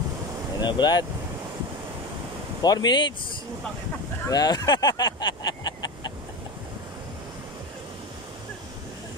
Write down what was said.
Yan na, Brad. 4 minutes.